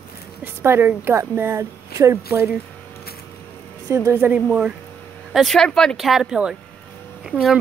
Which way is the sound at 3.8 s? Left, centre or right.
Right.